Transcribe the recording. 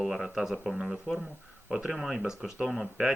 Та заповнили форму, отримають безкоштовно 5.